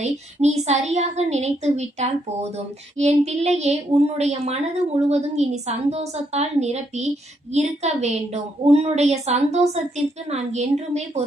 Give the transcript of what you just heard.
நீ சரியாக நினைத்து விட்டால் போதும். என் பிள்ளையே, உன்னுடைய மனது முழுவதும் இனி சந்தோஷத்தால் நிரப்பி இருக்க வேண்டும். உன்னுடைய சந்தோஷத்திற்கு நான் என்றுமே.